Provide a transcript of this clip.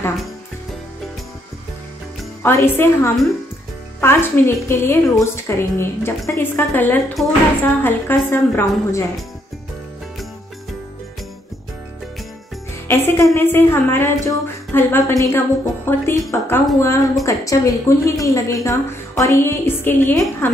और इसे हम 5 मिनट के लिए रोस्ट करेंगे, जब तक इसका कलर थोड़ा सा हल्का सा ब्राउन हो जाए। ऐसे करने से हमारा जो हलवा बनेगा वो बहुत ही पका हुआ, वो कच्चा बिल्कुल ही नहीं लगेगा। और ये इसके लिए हम